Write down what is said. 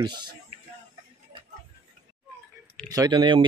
So ito na yung